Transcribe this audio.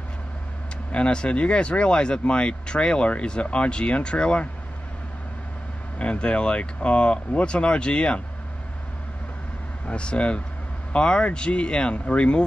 And I said, you guys realize that my trailer is an RGN trailer? And they're like, what's an RGN? I said, RGN,